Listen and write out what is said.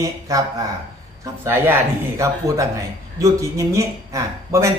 ครับ ครับ ฉายานี่ครับ ผู้ตั้งให้ ยูกิยิ้มงิ บ่แม่น